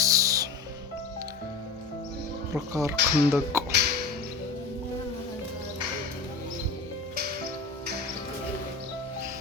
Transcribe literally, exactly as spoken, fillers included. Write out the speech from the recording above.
प्रकार खंदक.